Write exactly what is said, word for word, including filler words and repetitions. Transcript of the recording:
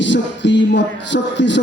শক্তি শক্তি।